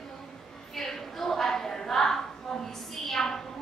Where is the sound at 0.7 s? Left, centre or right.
Centre.